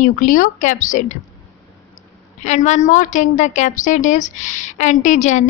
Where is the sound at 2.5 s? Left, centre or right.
Left.